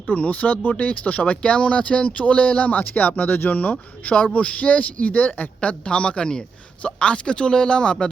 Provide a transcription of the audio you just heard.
To Nusrat boutiques. তো সবাই কেমন আছেন? চলে এলাম আজকে আপনাদের জন্য সর্বশেষ ঈদের একটা ধামাকা নিয়ে। সো আজকে চলে এলাম আপনাদের।